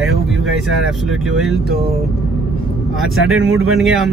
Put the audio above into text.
I hope you guys are absolutely well. तो आज sudden mood बन गया, हम।